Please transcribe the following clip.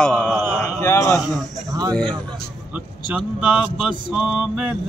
क्या बात है। चंदा बसों में।